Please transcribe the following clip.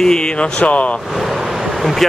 Non so, un piatto.